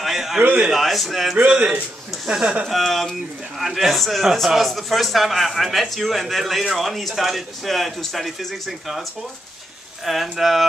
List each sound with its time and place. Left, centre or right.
0.0 s a sound: centre
0.6 s a man's voice: centre
1.4 s a man's voice: right
2.2 s speech: centre
2.7 s a man's voice: centre
10.0 s a man's voice: centre